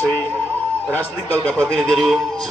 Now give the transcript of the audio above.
राजनीतिक दलका प्रतिनिधिहरू।